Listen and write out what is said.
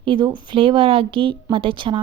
ಇದು ಫ್ಲೇವರ್ ಆಗಿ ಮತ್ತು ಚೆನ್ನಾಗಿ.